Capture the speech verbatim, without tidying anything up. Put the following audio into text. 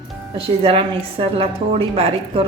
अशी जरा मिक्सरला थोडी बारीक करून.